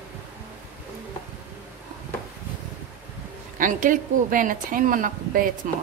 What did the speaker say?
يعني كل كوبين طحين منا كوباية مي.